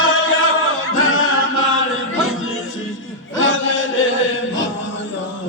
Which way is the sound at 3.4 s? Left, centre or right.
Left.